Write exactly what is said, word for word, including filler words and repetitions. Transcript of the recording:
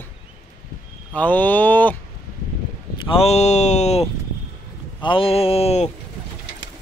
आओ आओ आओ।